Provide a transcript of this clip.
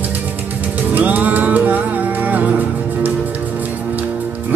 Na, na.